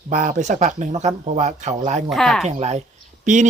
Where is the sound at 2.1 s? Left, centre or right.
Centre.